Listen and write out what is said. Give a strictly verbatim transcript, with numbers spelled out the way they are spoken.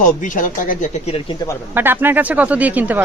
বিশ হাজার টাকা দিয়ে একটা কেরিয়ার কিনতে পারবেন। বাট আপনার কাছে কত দিয়ে কিনতে পারবো?